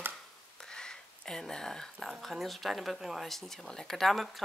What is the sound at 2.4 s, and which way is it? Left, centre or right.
Speech, centre.